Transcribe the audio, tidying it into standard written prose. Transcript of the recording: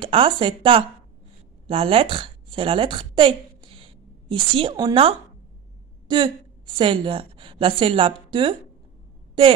A, c'est A. La lettre, c'est la lettre T. Ici, on a deux syllabes. La syllabe 2, T.